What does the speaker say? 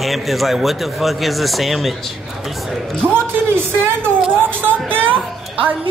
Hampton's like, what the fuck is a sandwich? Got any sand or rocks up there? I